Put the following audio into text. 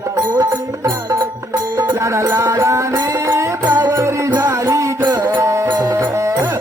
होती लाडकी. लाडा लाडाने बावरी झाली ग.